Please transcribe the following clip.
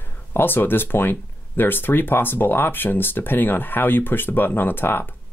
Also at this point, there's three possible options depending on how you push the button on the top.